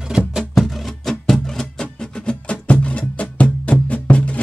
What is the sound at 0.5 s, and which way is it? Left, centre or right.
Music, centre.